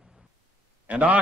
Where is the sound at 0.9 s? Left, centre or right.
Right.